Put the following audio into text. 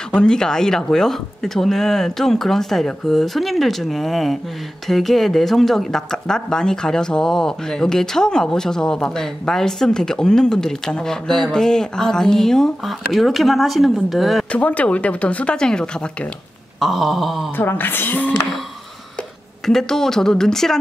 언니가 I라고요? 근데 저는 좀 그런 스타일이에요. 그 손님들 중에 되게 내성적, 낯 많이 가려서 여기에 처음 와보셔서 막 말씀 되게 없는 분들 있잖아요. 네, 아, 네, 아, 아니요. 이렇게만 하시는 분들. 두 번째 올 때부터는 수다쟁이로 다 바뀌어요. 저랑 같이 있으면. 근데 또 저도 눈치란